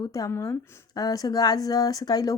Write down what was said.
त्यामुळं सगळं आज सकाळी लवकर.